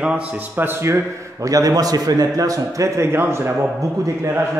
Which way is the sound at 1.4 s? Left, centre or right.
Right.